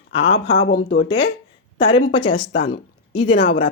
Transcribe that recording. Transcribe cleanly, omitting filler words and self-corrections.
ఆ భావంతోటే తరింపచేస్తాను. ఇది నా వ్రతం.